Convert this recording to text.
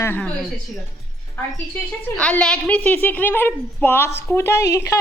এসেছিল। আর কিছু এসেছিল? আর ল্যাকমি সিসি ক্রিমের বাস্কটা এখানে।